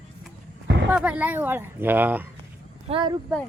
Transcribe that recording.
ભાઈ લાઈવ વાળા. હા. હા રૂપભાઈ.